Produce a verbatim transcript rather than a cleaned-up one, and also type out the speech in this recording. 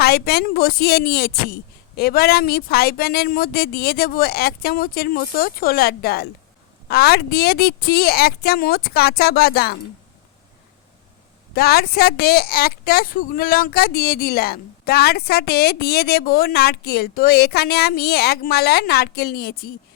Fry pan বসিয়ে নিয়েছি। এবার আমি ফ্রাই প্যানের মধ্যে দিয়ে দেব এক চামচের মতো ছোলার ডাল, আর দিয়ে দিচ্ছি এক চামচ কাঁচা বাদাম, তার সাথে একটা শুকনো লঙ্কা দিয়ে দিলাম। তার সাথে দিয়ে দেব নারকেল। তো এখানে আমি এক মালা নারকেল নিয়েছি।